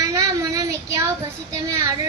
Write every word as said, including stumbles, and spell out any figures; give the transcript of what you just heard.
ના, મને મેકી આવો, પછી તમે ઓર્ડર.